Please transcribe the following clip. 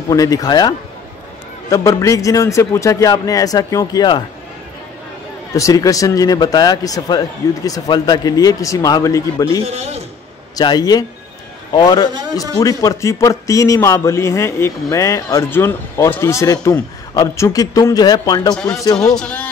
उन्हें दिखाया। तब बर्बरीक जी ने उनसे पूछा कि आपने ऐसा क्यों किया? तो श्री कृष्ण जी ने बताया कि युद्ध की सफलता के लिए किसी महाबली की बलि चाहिए और इस पूरी पृथ्वी पर तीन ही महाबली हैं, एक मैं, अर्जुन और तीसरे तुम। अब चूंकि तुम जो है पांडव कुल से हो।